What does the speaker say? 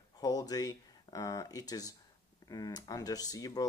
Whole day it is undesirable.